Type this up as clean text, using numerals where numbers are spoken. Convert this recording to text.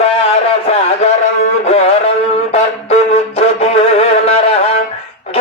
సాగరం ఘోరం తర్తుమిచ్చతి యో నరః.